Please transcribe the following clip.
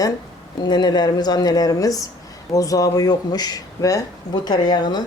Nenelerimiz, annelerimiz buzdolabı yokmuş ve bu tereyağını.